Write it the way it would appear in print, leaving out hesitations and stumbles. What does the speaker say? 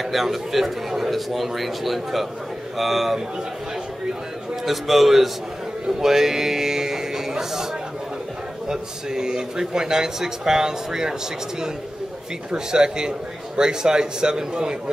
Down to 50 with this long range Lincup. This bow weighs, let's see, 3.96 pounds, 316 feet per second, brace height 7.1.